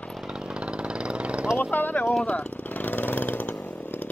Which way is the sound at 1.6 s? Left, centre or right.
Left.